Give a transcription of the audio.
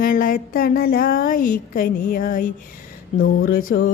തണലായി കനിയായി നൂറ്.